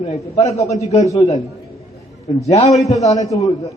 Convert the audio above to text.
यायचं, बऱ्याच लोकांची गैरसोय झाली. पण ज्यावेळी इथं जाण्याचं.